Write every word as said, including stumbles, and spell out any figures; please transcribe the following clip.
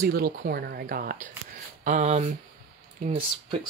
Little corner I got. Um, in this quick.